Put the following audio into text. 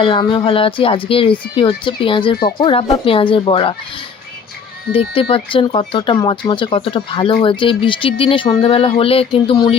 আমিও ভালো আছি। আজকের রেসিপি হচ্ছে পেঁয়াজের পকোড়া বা পেঁয়াজের বড়া। দেখতে পাচ্ছেন কতটা মচমচে, কতটা ভালো হয়েছে। এই বৃষ্টির দিনে সন্ধ্যাবেলা হলে কিন্তু মুড়ি।